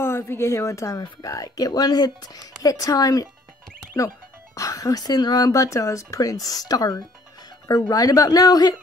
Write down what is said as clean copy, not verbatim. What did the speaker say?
Oh, if you get hit one time, I forgot. Get one hit time. No, I was hitting the wrong button. I was putting start. Or right about now, hit.